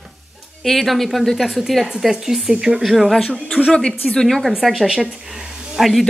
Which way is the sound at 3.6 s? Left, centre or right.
Left.